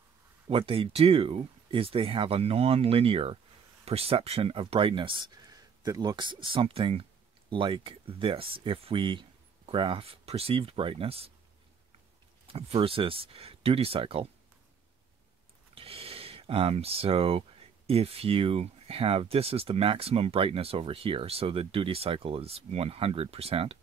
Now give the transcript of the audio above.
What they do is they have a non-linear perception of brightness that looks something like this. If we graph perceived brightness versus duty cycle. So if you have this as the maximum brightness over here, so the duty cycle is 100%.